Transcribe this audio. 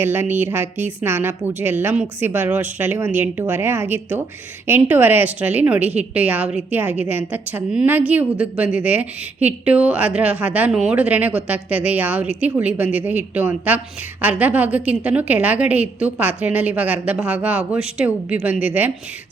ಎಲ್ಲ ನೀರು ಹಾಕಿ ಸ್ನಾನ ಪೂಜೆ ಎಲ್ಲ ಮುಗಿಸಿ ಬರೋ ಅಷ್ಟರಲ್ಲಿ ಒಂದು 8:30 ಆಗಿತ್ತು. 8:30 ಅಷ್ಟರಲ್ಲಿ ನೋಡಿ ಹಿಟ್ಟು ಯಾವ ರೀತಿ ಆಗಿದೆ ಅಂತ ಚೆನ್ನಾಗಿ ಹುದುಗಿ ಬಂದಿದೆ ಹಿಟ್ಟು. ಅದರ ಹದ ನೋಡಿದ್ರೇ ಗೊತ್ತಾಗ್ತಾಯಿದೆ ಯಾವ ರೀತಿ ಹುಳಿ ಬಂದಿದೆ ಹಿಟ್ಟು ಅಂತ. ಅರ್ಧ ಭಾಗಕ್ಕಿಂತನೂ ಕೆಳಗಡೆ ಇತ್ತು ಪಾತ್ರೆಯಲ್ಲಿ, ಇವಾಗ ಅರ್ಧ ಭಾಗ ಆಗೋಷ್ಟೇ ಉಬ್ಬಿ ಬಂದಿದೆ.